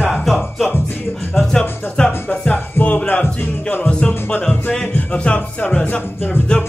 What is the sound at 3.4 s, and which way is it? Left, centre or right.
Music, left.